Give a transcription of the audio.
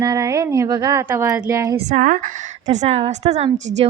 आहे. आणि हे बघा, आता वाजले आहे 6, तर 6 वाजताच आमचे जेवण.